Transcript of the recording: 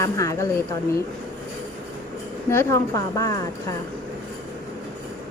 ามหากันเลยตอนนี้ เนื้อทองฝาบาทค่ะ